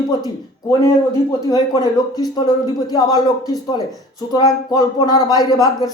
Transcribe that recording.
অধিপতি, কোণের অধিপতি হয়ে কোণে, লক্ষ্মীস্থলের অধিপতি আবার লক্ষ্মীস্থলে। সুতরাং কল্পনার বাইরে ভাগ্যের।